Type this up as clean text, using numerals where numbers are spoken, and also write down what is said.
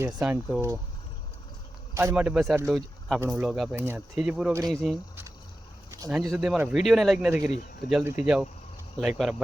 સાંજ. તો આજ માટે બસ આટલું જ. આપણું વ્લોગ આપણે અહીંયાથી જ પૂરો કરીએ છીએ. અને હજુ સુધી મારા વિડીયોને લાઈક નથી કરી તો જલ્દીથી જાઓ, લાઈક વાળા.